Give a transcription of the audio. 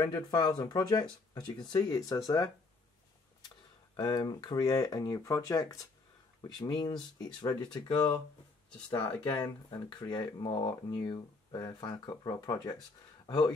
Rendered files and projects. As you can see, it says there, create a new project, which means it's ready to go to start again and create more new Final Cut Pro projects. I hope.